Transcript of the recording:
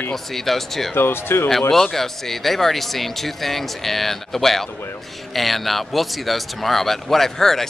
We'll see those two. Those two. And we'll go see, they've already seen Two Things and The Whale. The Whale. And we'll see those tomorrow. But what I've heard, I